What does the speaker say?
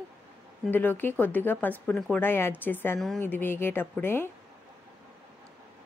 ఇందులోకి కొద్దిగా పసుపుని కూడా యాడ్ చేశాను ఇది వేగేటప్పుడే.